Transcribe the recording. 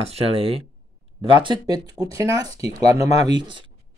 Střely 25-13, Kladno má víc.